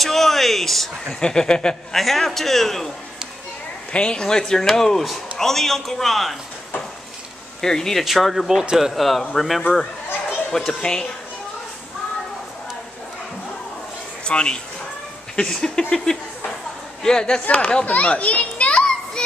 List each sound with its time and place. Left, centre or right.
0.0 s a man's voice: centre
1.2 s a man's voice: centre
2.0 s a man's voice: centre
3.9 s a man's voice: centre
7.6 s a man's voice: centre
8.0 s a man's voice: centre
10.7 s a man's voice: centre
14.2 s a man's voice: centre
17.8 s children playing: left